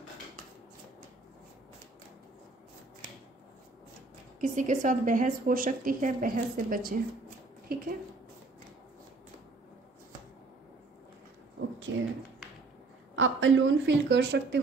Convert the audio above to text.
किसी के साथ बहस हो सकती है, बहस से बचें, ठीक है। ओके, आप अलोन फील कर सकते।